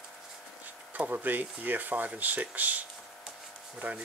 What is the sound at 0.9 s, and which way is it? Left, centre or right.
Speech, right.